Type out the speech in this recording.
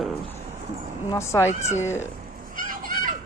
На сайті.